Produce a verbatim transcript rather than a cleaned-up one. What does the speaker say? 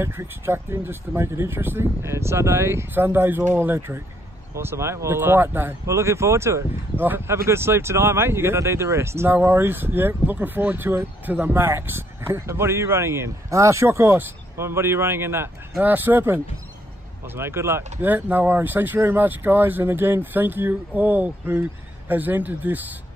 Electrics chucked in just to make it interesting. And Sunday? Sunday's all electric. Awesome, mate. Well, the quiet day. uh, We're looking forward to it. Oh. Have a good sleep tonight, mate. You're yeah. going to need the rest. No worries. Yeah, looking forward to it to the max. And what are you running in? Uh, short course. What are you running in that? Uh, Serpent. Awesome, mate. Good luck. Yeah, no worries. Thanks very much, guys. And again, thank you all who has entered this.